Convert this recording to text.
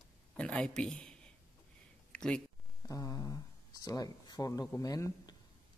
and IP. Click select for document.